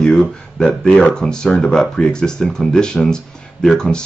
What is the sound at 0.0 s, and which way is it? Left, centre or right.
Speech, centre.